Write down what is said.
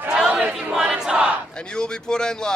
Tell them if you want to talk. And you will be put in line.